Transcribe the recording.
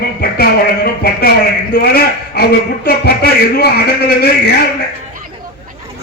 பட்டா வழங்கணும், பட்டா வழங்கணும். இந்த வரை அவங்க கொடுத்த பட்டா எதுவும் அடங்கலவே ஏறல.